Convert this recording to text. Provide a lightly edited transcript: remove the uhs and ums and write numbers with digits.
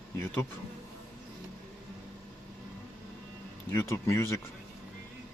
YouTube. YouTube Music.